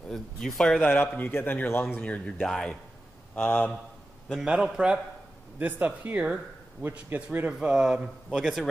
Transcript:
You fire that up and you get that in your lungs and you die. The metal prep, this stuff here, which gets rid of, well, gets it